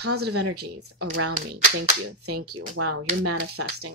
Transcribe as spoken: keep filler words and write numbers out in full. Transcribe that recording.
Positive energies around me. Thank you. Thank you. Wow, you're manifesting.